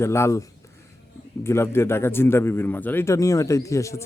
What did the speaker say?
লাল গিলাফ দিয়ে ঢাকা জিন্দা বিবির মাজার, এটা নিয়েও একটা ইতিহাস আছে।